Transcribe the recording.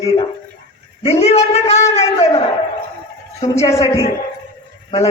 दिल्लीला. दिल्लीवरनं काय आणायचंय मला तुमच्यासाठी? मला.